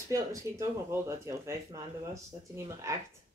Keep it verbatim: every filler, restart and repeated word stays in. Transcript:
Speelt misschien toch een rol dat hij al vijf maanden was. Dat hij niet meer echt.